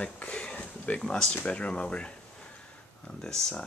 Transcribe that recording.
Like the big master bedroom over on this side.